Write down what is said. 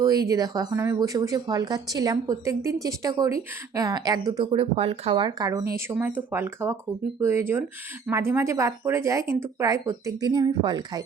তো এই যে দেখো, এখন আমি বসে বসে ফল খাচ্ছিলাম। প্রত্যেক দিন চেষ্টা করি এক দুটো করে ফল খাওয়ার, কারণ এই সময় তো ফল খাওয়া খুবই প্রয়োজন। মাঝে মাঝে বাদ পড়ে যায়, কিন্তু প্রায় প্রত্যেক দিনই আমি ফল খাই।